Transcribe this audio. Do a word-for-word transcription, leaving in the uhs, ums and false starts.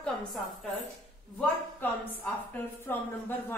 Comes after, what comes after from number one.